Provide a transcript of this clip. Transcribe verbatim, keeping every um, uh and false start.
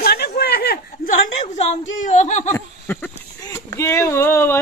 झन्डै गएको, झन्डै झम्ट्यो यो। के हो?